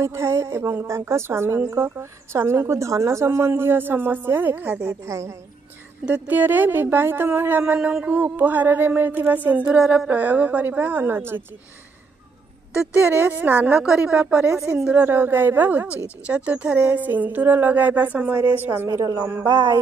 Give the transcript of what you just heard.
ହୋଇଥାଏ ଏବଂ ତାଙ୍କ ସ୍ୱାମୀଙ୍କୁ ଧନ ସମ୍ବନ୍ଧୀୟ ସମସ୍ୟା ଦେଖାଦେଇଥାଏ। ଦ୍ୱିତୀୟରେ, ବିବାହିତ ମହିଳାମାନଙ୍କୁ ଉପହାରରେ ମିଳିଥିବା ସିନ୍ଦୁରର ପ୍ରୟୋଗ କରିବା ଅନୁଚିତ। ତୃତୀୟରେ, ସ୍ନାନ କରିବା ପରେ ସିନ୍ଦୁର ଲଗାଇବା ଉଚିତ। ଚତୁର୍ଥରେ, ସିନ୍ଦୁର ଲଗାଇବା ସମୟରେ ସ୍ୱାମୀର ଲମ୍ବା।